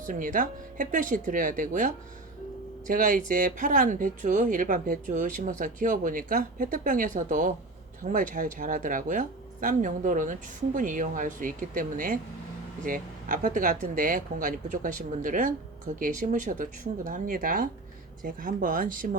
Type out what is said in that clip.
좋습니다. 햇볕이 들어야 되고요. 제가 이제 파란 배추, 일반 배추 심어서 키워보니까 페트병에서도 정말 잘 자라더라고요. 쌈 용도로는 충분히 이용할 수 있기 때문에 이제 아파트 같은데 공간이 부족하신 분들은 거기에 심으셔도 충분합니다. 제가 한번 심어.